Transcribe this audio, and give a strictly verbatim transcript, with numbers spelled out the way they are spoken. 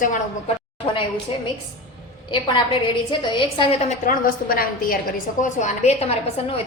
ચવાણું કઠોળ બનાવ્યું છે મિક્સ, એ પણ આપણે રેડી છે. તો એક સાથે તમે ત્રણ વસ્તુ બનાવીને તૈયાર કરી શકો છો અને બે તમારે પસંદ ન હોય.